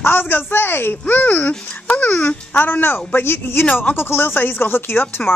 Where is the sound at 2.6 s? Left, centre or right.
Left.